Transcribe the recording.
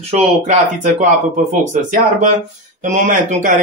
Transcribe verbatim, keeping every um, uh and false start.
Și o cratiță cu apă pe foc să se iarbă. În momentul în care